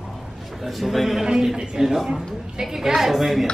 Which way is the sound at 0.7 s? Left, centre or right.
Centre.